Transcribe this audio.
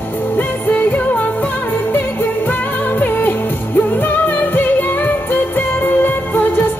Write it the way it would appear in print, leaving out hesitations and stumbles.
They say you are funny thinking about me. You know in the end, that I live for just.